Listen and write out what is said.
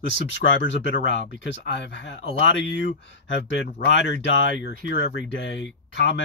The subscribers have been around, because I've had a lot of you have been ride or die. You're here every day,